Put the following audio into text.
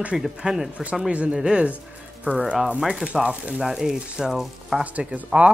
Dependent. For some reason it is for Microsoft in that age. So plastic is off.